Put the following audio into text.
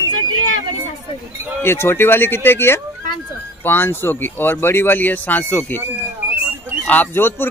ये छोटी वाली कितने की है? 500 की। और बड़ी वाली है 700 की। आप जोधपुर।